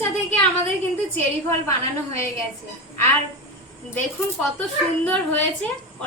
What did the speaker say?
থেকে আমাদের কিন্তু চেরি ফল বানানো হয়ে গেছে, আর দেখুন কত সুন্দর হয়েছে।